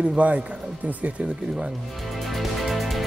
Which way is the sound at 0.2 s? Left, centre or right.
Right.